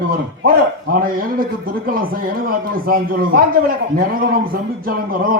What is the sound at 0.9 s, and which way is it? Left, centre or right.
A man's voice, right.